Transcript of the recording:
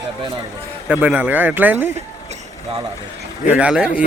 74. ఎట్లయింది? ఇక కాలే.